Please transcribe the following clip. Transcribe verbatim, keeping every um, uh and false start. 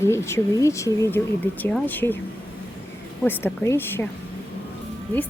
Є і чоловічий відділ, і дитячий. Ось такий ще.